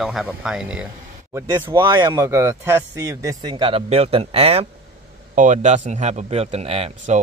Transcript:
Don't have a Pioneer. With this wire, I'm gonna test see if this thing got a built-in amp or it doesn't have a built-in amp. So.